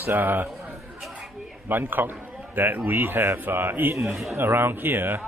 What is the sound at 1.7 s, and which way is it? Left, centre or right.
A man's voice, right.